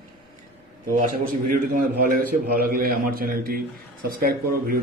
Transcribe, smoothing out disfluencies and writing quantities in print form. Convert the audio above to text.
তো আশা করছি ভিডিওটি তোমাদের ভালো লেগেছে। ভালো লাগলে আমার চ্যানেলটি সাবস্ক্রাইব করো, ভিডিও।